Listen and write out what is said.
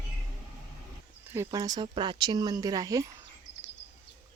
तर हे पण असं प्राचीन मंदिर आहे.